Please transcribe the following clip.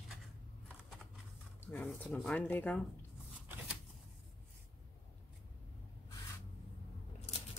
Ja, mit so einem Einleger.